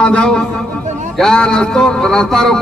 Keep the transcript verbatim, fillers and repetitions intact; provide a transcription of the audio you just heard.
बांधव या रस्तो रास्ता रोको।